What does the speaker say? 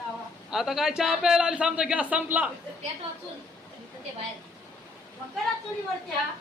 आता काय चहा प्यायला आली, समजा गॅस संपला. पेटवा चूल ते बाहेर. मग करा चुलीवरती हा.